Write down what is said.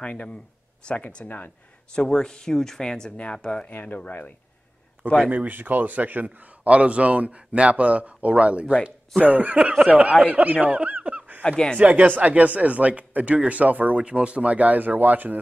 Them second to none. So we're huge fans of Napa and O'Reilly. Okay, maybe we should call this section AutoZone, Napa, O'Reilly's. Right. So I, you know, again. See, I guess as like a do-it-yourselfer, which most of my guys are watching.